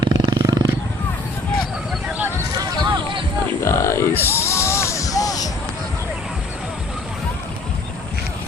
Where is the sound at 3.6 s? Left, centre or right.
Left.